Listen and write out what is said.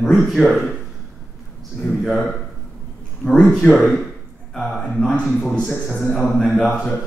Marie Curie, so here we go. Marie Curie in 1946 has an element named after her.